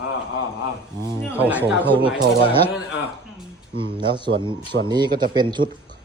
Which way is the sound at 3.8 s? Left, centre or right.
Right.